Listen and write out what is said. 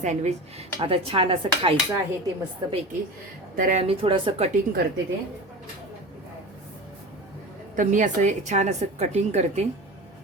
Sandwich आता छान असं खायचं आहे ते मस्तपैकी. तर मी थोडंसं कटिंग करते ते. तर मी असं छान असं कटिंग करते.